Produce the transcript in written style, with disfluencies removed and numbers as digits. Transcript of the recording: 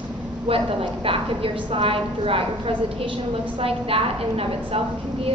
What the back of your slide throughout your presentation looks like, that in and of itself can be